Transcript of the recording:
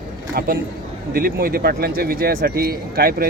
आपण दिलीप मोहिते पाटलांच्या विजयासाठी काय प्रयत्न?